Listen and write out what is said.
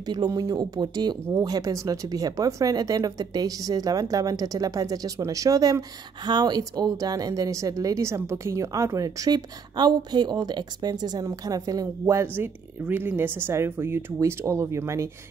Lomunye ubhuti who happens not to be her boyfriend. At the end of the day, she says, "Labantu laba ngithathela phansi, I just want to show them how it's all done." And then he said, "Ladies, I'm booking you out on a trip. I will pay all the expenses." And I'm kind of feeling, was it really necessary for you to waste all of your money?